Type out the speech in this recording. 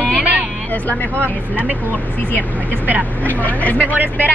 Es la mejor. Es la mejor, sí, cierto, hay que esperar. Es mejor esperar.